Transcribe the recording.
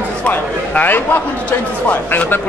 James' fight? Aye? What happened to James's fight? Hang on, don't.